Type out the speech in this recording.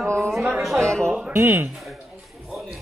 Si Ma'am Michelle po.